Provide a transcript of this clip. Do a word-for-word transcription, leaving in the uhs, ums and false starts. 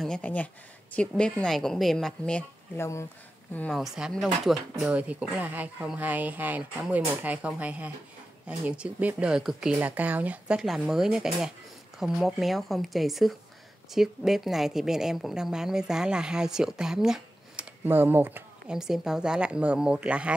Nhé cả nhà. Chiếc bếp này cũng bề mặt men, lông màu xám lông chuột, đời thì cũng là hai không hai hai, tháng mười một hai không hai hai. Đây, những chiếc bếp đời cực kỳ là cao nhé, rất là mới nhé cả nhà, không móp méo, không chảy xước. Chiếc bếp này thì bên em cũng đang bán với giá là hai triệu tám nhé. M một, em xin báo giá lại M một là hai.